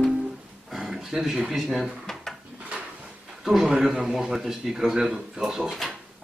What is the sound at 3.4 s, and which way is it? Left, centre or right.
A man's voice, centre.